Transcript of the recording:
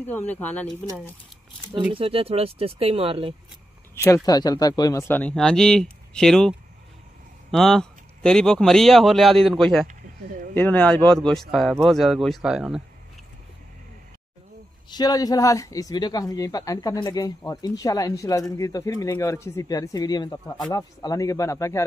तो हमने खाना नहीं बनाया, तो हमने सोचा थोड़ा सा चस्का ही मार लें। चलता चलता, कोई मसला नहीं। हाँ जी शेरू, हाँ, तेरी भूख मरी है और लिया दी कोई है। इन्होंने आज बहुत गोश्त खाया, बहुत ज़्यादा गोश्त खाया इन्होंने। चलो जी, फिलहाल इस वीडियो का हम यहीं पर एंड करने लगे हैं और इंशाल्लाह इंशाल्लाह ज़िंदगी तो फिर मिलेंगे और अच्छी सी प्यारी सी वीडियो में। तब तक अल्लाह हाफ़िज़, अल्लाह निगहबान, अपना ख्याल।